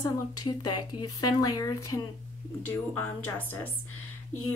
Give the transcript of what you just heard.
Doesn't look too thick. You thin layer can do justice. You